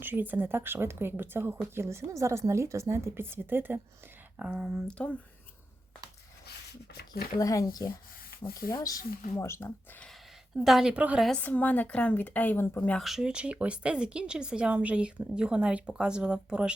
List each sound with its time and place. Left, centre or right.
0.0 s speech: right
4.4 s speech: centre
4.9 s speech: centre
7.3 s speech: left
9.4 s speech: left
10.6 s a woman's voice: centre
10.9 s speech: centre
11.3 s speech: centre
13.0 s speech: centre